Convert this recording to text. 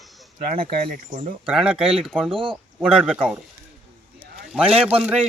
ಪ್ರಾಣ ಕೈಯಲ್ಲಿ ಇಟ್ಕೊಂಡು. ಪ್ರಾಣ ಕೈಲಿಟ್ಕೊಂಡು ಓಡಾಡ್ಬೇಕು ಅವರು. ಮಳೆ ಬಂದರೆ.